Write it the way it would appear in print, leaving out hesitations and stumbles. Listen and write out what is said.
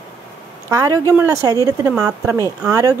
ആരോഗ്യമുള്ള ശരീരത്തിന് മാത്രമേ ആരോഗ്യ.